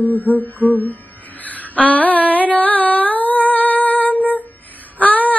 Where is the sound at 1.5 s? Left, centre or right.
Left.